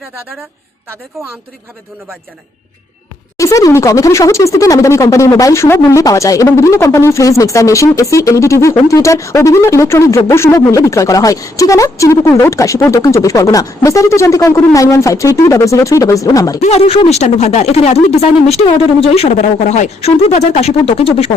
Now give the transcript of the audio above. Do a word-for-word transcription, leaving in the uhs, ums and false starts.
দাদারা, তাদেরকেও আন্তরিকভাবে ধন্যবাদ জানাই। এসআর ইউনিকম, এখানে সহজ কিস্তিতে নামিদামি কোম্পানির মোবাইল সুলভ মূল্যে পাওয়া যায় এবং বিভিন্ন কোম্পানির fridge, mixer machine, A C, L E D T V, home theatre ও বিভিন্ন ইলেকট্রনিক দ্রব্য সুলভ মূল্যে বিক্রয় করা হয়। ঠিকানা চিনিপুকুর রোড, কাশীপুর, দক্ষিণ চব্বিশ পরগনা। বিস্তারিত জানতে কল করুন nine one five three two double zero three double zero নাম্বারে। আদর্শ মিষ্টান্ন ভান্ডার, এখানে আধুনিক ডিজাইনের মিষ্টির অর্ডার অনুযায়ী সরবরাহ করা হয়। সোনপুর বাজার, কাশীপুর, দক্ষিণ চব্বিশ।